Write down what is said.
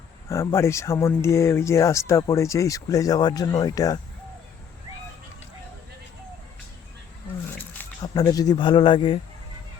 বাড়ির সামন দিয়ে ওই যে রাস্তা পড়েছে স্কুলে যাওয়ার জন্য, ওইটা আপনাদের যদি ভালো লাগে।